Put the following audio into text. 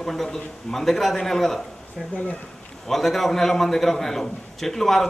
పండొద్దు, మన దగ్గర అదే నెల కదా, వాళ్ళ దగ్గర ఒక నెల, మన దగ్గర ఒక నెల, చెట్లు మార.